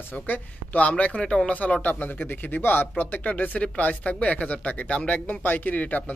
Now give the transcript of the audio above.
ওকে, তো আমরা এখন এটা ওনা সালোয়ারটা আপনাদেরকে দেখিয়ে দিব। আর প্রত্যেকটা ড্রেসেরই প্রাইস থাকবে 1000 টাকা। এটা আমরা একদম পাইকারি রেটে আপনাদের।